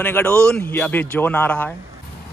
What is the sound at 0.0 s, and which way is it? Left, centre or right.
A man's voice, centre.